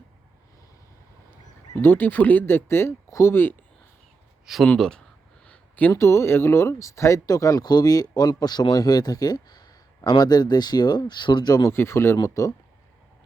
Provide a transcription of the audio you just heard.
দুটি ফুলই দেখতে খুবই সুন্দর, কিন্তু এগুলোর স্থায়িত্বকাল খুবই অল্প সময় হয়ে থাকে, আমাদের দেশীয় সূর্যমুখী ফুলের মতো।